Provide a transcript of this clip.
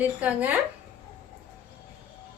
இருக்காங்க.